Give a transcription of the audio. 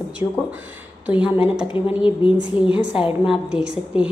सब्जियों को। तो यहाँ मैंने तकरीबन ये बीन्स ली हैं, साइड में आप देख सकते हैं।